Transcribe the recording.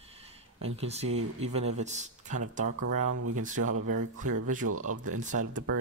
And you can see, even if it's kind of dark around, we can still have a very clear visual of the inside of the bird.